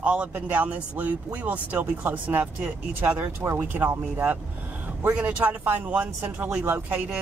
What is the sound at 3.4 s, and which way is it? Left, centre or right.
Speech, right.